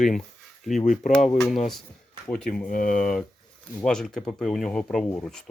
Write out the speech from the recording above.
Лівий, правий у нас. Потім важель КПП у нього праворуч.